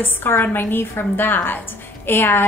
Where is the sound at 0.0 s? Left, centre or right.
Left.